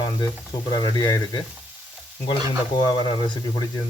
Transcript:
வந்து சூப்பராக ரெடி ஆகிருக்கு. உங்களுக்கு இந்த கோவா வர ரெசிபி பிடிச்சிருந்தா.